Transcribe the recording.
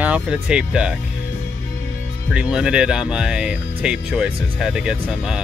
Now for the tape deck. It's pretty limited on my tape choices. Had to get some